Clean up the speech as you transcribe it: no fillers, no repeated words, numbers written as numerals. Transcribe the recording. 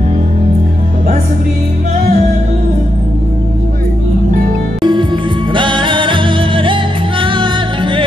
Ma passa prima tu.